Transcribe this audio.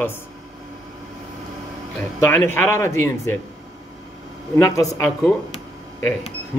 طبعا الحرارة دي ينزل نقص اكو. إيه.